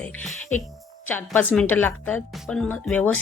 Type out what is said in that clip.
एक 4-5 मिनटं लागतात, पण मग व्यवस्थित.